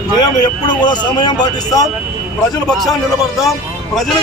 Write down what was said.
మేము ఎప్పుడు కూడా సమయం పాటిస్తాం, ప్రజల పక్షాన్ని నిలబడతాం, ప్రజల.